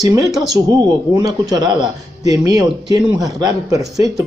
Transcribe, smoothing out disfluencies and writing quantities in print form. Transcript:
Si mezcla su jugo con una cucharada de miel, obtiene un jarabe perfecto.